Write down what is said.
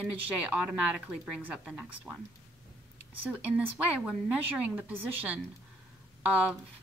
ImageJ automatically brings up the next one. So in this way, we're measuring the position of